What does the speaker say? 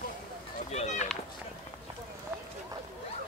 आगे आ जाओ।